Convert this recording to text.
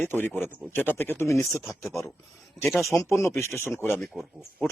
তৈরি করে দেবো, যেটা থেকে তুমি নিশ্চিত থাকতে পারো, যেটা সম্পূর্ণ বিশ্লেষণ করে আমি করব।